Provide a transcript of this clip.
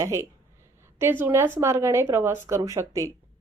आहे. ते जुन्याच मार्गाने प्रवास करू शकतील.